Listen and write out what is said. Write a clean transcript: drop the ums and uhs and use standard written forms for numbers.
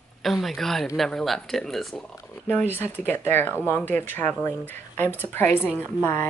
Oh my god, I've never left him this long. Now I just have to get there. A long day of traveling. I'm surprising my